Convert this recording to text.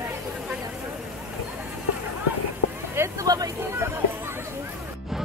এই তো বাবা।